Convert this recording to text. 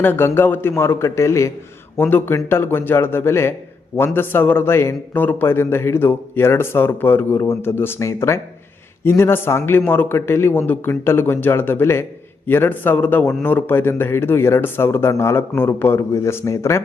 ಇನ್ನು ಗಂಗಾವತಿ ಮಾರುಕಟ್ಟೆಯಲ್ಲಿ ಒಂದು ಕ್ವಿಂಟಲ್ ಗೊಂಜಾಳದ ಬೆಲೆ 1800 ರೂಪಾಯಿದಿಂದ ಹಿಡಿದು 2000 ರೂಪಾಯಿವರೆಗೂ ಇರುವಂಥದ್ದು ಸ್ನೇಹಿತರೆ. ಇಂದಿನ ಸಾಂಗ್ಲಿ ಮಾರುಕಟ್ಟೆಯಲ್ಲಿ ಒಂದು ಕ್ವಿಂಟಲ್ ಗೊಂಜಾಳದ ಬೆಲೆ 2100 ರೂಪಾಯಿದಿಂದ ಹಿಡಿದು 2400 ರೂಪಾಯಿವರೆಗೂ ಇದೆ ಸ್ನೇಹಿತರೆ.